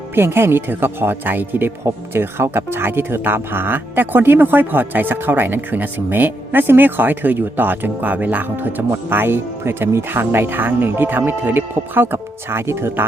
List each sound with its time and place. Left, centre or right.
0.1 s speech: right
8.9 s speech: right